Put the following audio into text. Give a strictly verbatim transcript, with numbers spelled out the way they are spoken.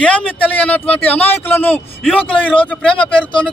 ఏమి తెలియనటువంటి అమాయకులను యువకులు ఈ రోజు ప్రేమ పేరుతో.